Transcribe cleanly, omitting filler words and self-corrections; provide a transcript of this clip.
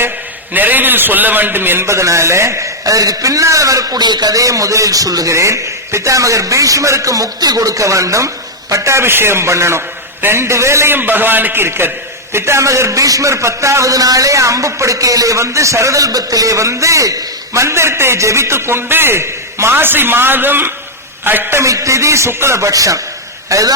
நிறைவில் சொல்ல வேண்டும் என்பதனால அதற்கு பின்னால் வரக்கூடிய கதையை முதலில் சொல்லுகிறேன். பிதாமகர் பீஷ்மருக்கு முக்தி கொடுக்க வேண்டும், பட்டாபிஷேகம் பண்ணணும். ரெண்டு வேலையும் பகவானுக்கு இருக்கிறது. பிதாமகர் பீஷ்மர் 10வது நாளே அம்பு படுக்கையிலே வந்து சரதல்பத்திலே வந்து மந்திரத்தை ஜெபித்துக் கொண்டு மாசி மாதம் அஷ்டமி திதி சுக்லபட்சம், அதுதான்.